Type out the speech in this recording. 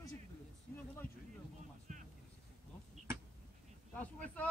새끼들. 수면 그만 주시려고. 자, 수고했어.